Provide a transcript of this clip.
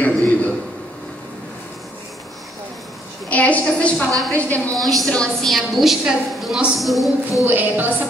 Vida. Acho que essas palavras demonstram assim, a busca do nosso grupo pela essa